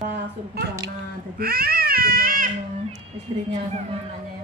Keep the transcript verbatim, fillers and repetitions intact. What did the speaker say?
Suruh ke sana. Jadi cuma anu, istrinya sama anaknya.